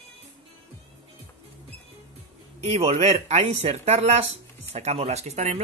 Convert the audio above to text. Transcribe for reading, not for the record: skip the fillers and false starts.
Y volver a insertarlas. Sacamos las que están en